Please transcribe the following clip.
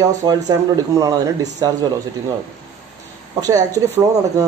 ആ soil sample എടുക്കുമ്പോഴാണ് അതിന് discharge velocity എന്ന് പറയുന്നത്. പക്ഷേ ആക്ച്വലി ഫ്ലോ നടക്കുന്നത്.